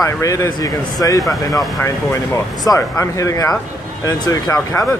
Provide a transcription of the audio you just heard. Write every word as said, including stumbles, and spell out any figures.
Red as you can see, but they're not painful anymore. So I'm heading out into Calcutta.